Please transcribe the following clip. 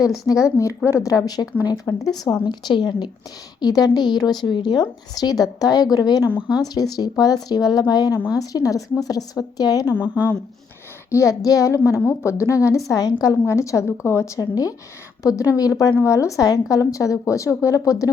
తెలిసింది కదా, మీరు కూడా రుద్రాభిషేకం అనేటువంటిది స్వామికి చేయండి. ఇదండి ఈరోజు వీడియో. శ్రీ దత్తాయ గురవే నమః. శ్రీ శ్రీపాద శ్రీవల్లభాయ నమః. శ్రీ నరసింహ సరస్వత్యాయ నమః. ఈ అధ్యాయాలు మనము పొద్దున కానీ సాయంకాలం కానీ చదువుకోవచ్చండి. పొద్దున వీలు పడని వాళ్ళు సాయంకాలం చదువుకోవచ్చు. ఒకవేళ పొద్దున